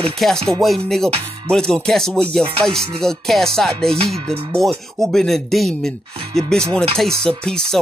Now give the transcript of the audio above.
Cast away, nigga. But it's gonna cast away your face, nigga. Cast out the heathen, boy, who been a demon. Your bitch wanna taste a piece of.